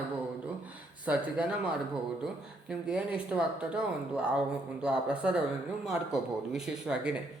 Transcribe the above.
ಮಾಡ್ಬೋದು, ಸಜ್ಜಿಗೆನ ಮಾಡ್ಬೋದು. ನಿಮ್ಗೆ ಏನು ಇಷ್ಟವಾಗ್ತದೋ ಆ ಪ್ರಸಾದವನ್ನು ಮಾಡ್ಕೋಬಹುದು ವಿಶೇಷವಾಗಿಯೇ.